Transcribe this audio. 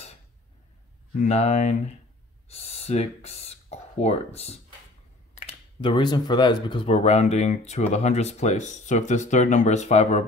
96 quarts. The reason for that is because we're rounding to the hundreds place. So if this third number is 5 or